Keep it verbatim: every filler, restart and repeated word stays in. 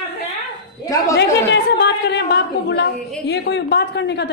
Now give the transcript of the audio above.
क्या बात कर रहे हैं? देखिए कैसे बात कर रहे हैं, बाप को बुलाओ, ये कोई बात करने का।